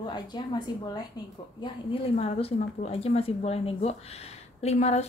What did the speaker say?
Aja masih boleh nego ya. Ini 550 aja masih boleh nego. 500.